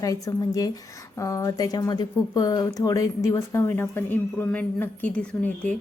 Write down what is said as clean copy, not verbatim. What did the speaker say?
करायचं म्हणजे त्याच्यामध्ये खूप थोडे दिवस का होईना पण इम्प्रूव्हमेंट नक्की दिसून येते.